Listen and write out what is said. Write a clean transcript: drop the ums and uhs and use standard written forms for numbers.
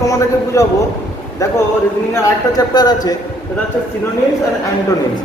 তোমাদেরকে বুঝাবো। দেখো, রিজনিংয়ের আরেকটা চ্যাপ্টার আছে, সেটা হচ্ছে synonyms and antonyms.